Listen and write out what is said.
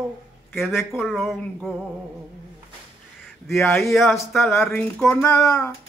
Que de Colongo. De ahí hasta la Rinconada.